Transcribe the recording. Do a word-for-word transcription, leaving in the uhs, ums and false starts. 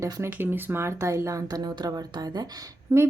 Definitely miss ಮಾಡ್ತಾ ಇಲ್ಲ ಅಂತಲೇ ಉತ್ತರ ಬರ್ತಾ ಇದೆ. ಮೇ.